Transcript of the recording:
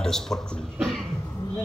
Da sport ɗum ni.